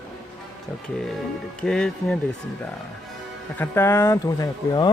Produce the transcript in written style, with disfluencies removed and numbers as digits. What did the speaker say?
자, 이렇게 쓰면 되겠습니다. 자, 간단한 동영상이었고요.